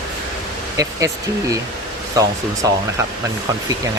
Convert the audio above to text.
FST 202 นะครับ มัน config ยังไง